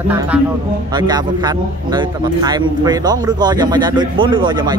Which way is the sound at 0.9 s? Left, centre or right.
Centre.